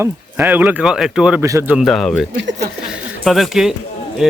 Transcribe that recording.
হ্যাঁ, এগুলো একটু করে বিসর্জন দেওয়া হবে তাদেরকে।